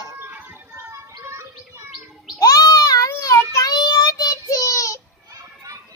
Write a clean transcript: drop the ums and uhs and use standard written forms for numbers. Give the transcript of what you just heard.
আমি একাই উঠেছি।